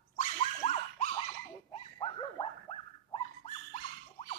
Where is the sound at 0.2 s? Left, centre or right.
Left.